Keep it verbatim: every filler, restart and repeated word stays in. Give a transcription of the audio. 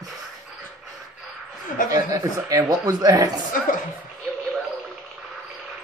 And, and, and what was that?